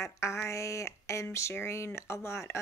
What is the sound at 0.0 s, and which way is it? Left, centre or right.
Speech, left.